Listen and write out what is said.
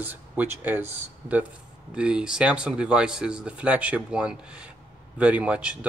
Which is the Samsung devices, the flagship one, very much.